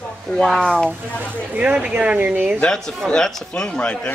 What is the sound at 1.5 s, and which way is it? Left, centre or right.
Speech, right.